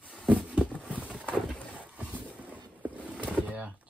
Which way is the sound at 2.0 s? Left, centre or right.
Right.